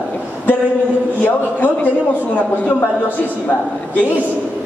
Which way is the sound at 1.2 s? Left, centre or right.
Left.